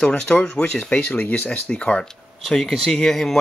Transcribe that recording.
External storage, which is basically use SD card. So you can see here in